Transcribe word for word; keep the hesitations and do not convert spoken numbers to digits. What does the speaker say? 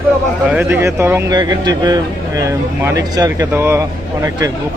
আর এদিকে তরঙ্গ একের টিপে মানিক চারকে দেওয়া অনেকটাই।